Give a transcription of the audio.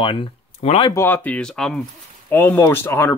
When I bought these, I'm almost 100%